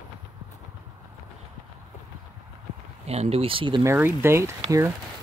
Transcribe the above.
And do we see the married date here?